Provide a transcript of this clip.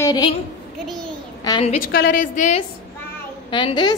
Wearing? Green. And which color is this? White. And this?